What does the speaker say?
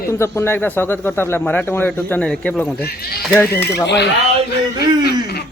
तुमचं पुन्हा एकदा स्वागत करतो आपल्या मराठमोळा यूट्यूब चॅनल के ब्लॉगमध्ये. जय जय बाबा.